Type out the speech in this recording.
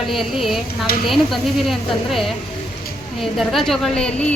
ಹಳ್ಳಿಯಲ್ಲಿ ನಾವಿಲ್ಲಿ ಏನಕ್ಕೆ ಬಂದಿದ್ದೀರಿ ಅಂತಂದರೆ, ಈ ದರ್ಗಾ ಜೋಗಳ್ಳಿಯಲ್ಲಿ.